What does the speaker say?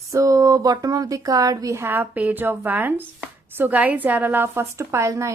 So bottom of the card we have Page of Wands. So guys, ಯಾರೆಲ್ಲ first ಪೈಲ್ನ